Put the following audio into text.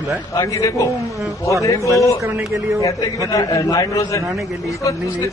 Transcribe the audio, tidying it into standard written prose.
ताकि देखो पौधे को करने के लिए, कहते हैं कि नाइट्रोजन बनाने के लिए कंपनी ने।